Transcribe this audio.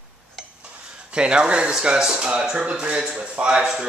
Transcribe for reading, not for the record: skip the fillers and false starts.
Okay, now we're going to discuss triplet grids with 5 strokes.